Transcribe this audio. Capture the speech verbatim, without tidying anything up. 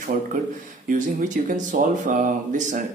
Shortcut using which you can solve uh, this uh,